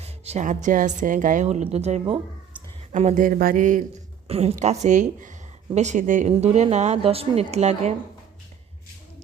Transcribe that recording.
সে আজ আছে গায়ে হলুদ যাইব। আমাদের বাড়ির কাছেই, বেশি দূরে না, 10 মিনিট লাগে।